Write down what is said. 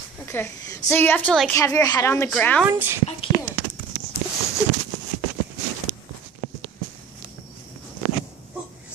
Okay. So you have to like have your head on the ground. I can't.